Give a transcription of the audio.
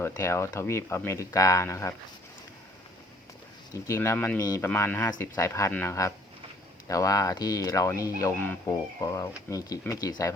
แถวทวีปอเมริกานะครับ จริงๆแล้วมันมีประมาณ 50 สายพันธุ์นะครับ แต่ว่าที่เรานิยมปลูกก็มีไม่กี่สาย